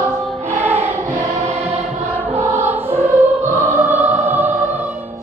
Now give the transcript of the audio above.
And never brought to mind.